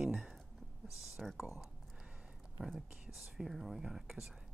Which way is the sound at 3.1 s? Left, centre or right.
Centre.